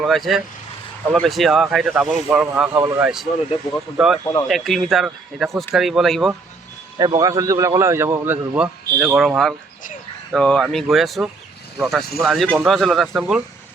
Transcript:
লগা হৈছে। অলপ বেছি হাৱা খাই এতিয়া ডাবল গৰম হাৱা খাব লগা হৈছে। তো 1 কিলোমিটাৰ এতিয়া খোজকাঢ়িব লাগিব। এই বগা চলিটো বোলে ক'লা হৈ যাব বোলে ধৰিব এতিয়া গৰম হাৱাৰ। তো আমি গৈ আছোঁ লটাছ টেম্পল। আজি বন্ধ আছে লটাছ টেম্পল।